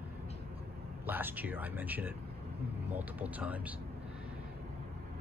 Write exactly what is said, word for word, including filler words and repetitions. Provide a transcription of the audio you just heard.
Last year, I mentioned it multiple times.